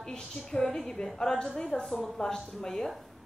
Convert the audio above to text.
işçi, köylü gibi aracılığıyla somutlaştırmayı,